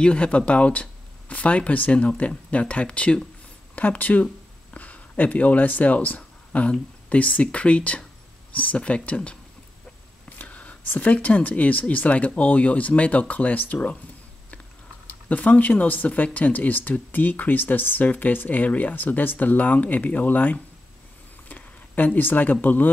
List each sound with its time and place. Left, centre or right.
0.0 s speech: left
10.4 s whispering: left
10.9 s speech: left
15.2 s speech: left